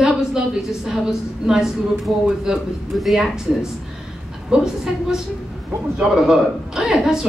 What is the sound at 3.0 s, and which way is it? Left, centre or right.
Speech, centre.